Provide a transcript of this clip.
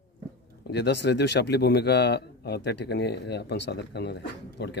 म्हणजे दसऱ्या दिवशी आपली भूमिका त्या ठिकाणी आपण सादर करणार आहे थोडक्यात.